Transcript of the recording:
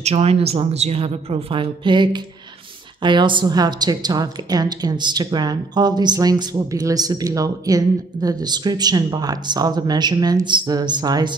Join as long as you have a profile pic. I also have TikTok and Instagram. All these links will be listed below in the description box. All the measurements, the size.